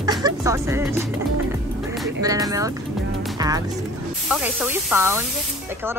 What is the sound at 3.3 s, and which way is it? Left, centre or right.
Music, centre.